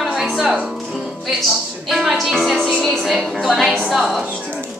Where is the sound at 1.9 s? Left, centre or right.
Centre.